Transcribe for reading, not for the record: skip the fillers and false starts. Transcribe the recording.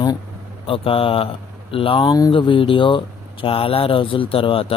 ఒక long video చాలా రోజుల తర్వాత.